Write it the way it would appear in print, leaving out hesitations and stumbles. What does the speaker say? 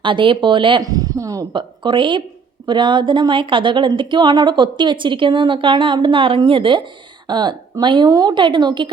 അതേപോലെ കുറേ പുരാതനമായ കഥകൾ എന്തൊക്കെയോ ആണ് അവിടെ കൊത്തി വെച്ചിരിക്കുന്നതെന്നൊക്കെയാണ് അവിടുന്ന് അറിഞ്ഞത്. മൈന്യൂട്ടായിട്ട് നോക്കി.